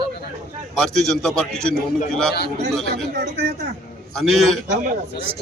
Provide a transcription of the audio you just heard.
भारतीय जनता पार्टीच्या निवडणुकीला निवडून आलेले आहेत आणि.